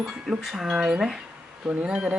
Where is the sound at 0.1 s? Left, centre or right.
Centre.